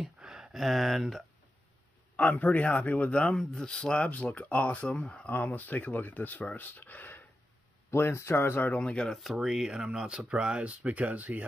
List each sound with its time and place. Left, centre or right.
0.0 s a sound: centre
2.1 s a man's voice: left
3.1 s speech: left
7.9 s speech: left
8.6 s speech: left
9.0 s speech: centre; by 11.4 s right